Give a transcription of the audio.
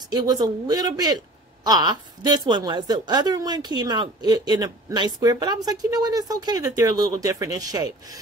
It was a little bit off. This one was. The other one came out in a nice square, but I was like, you know what? It's okay that they're a little different in shape.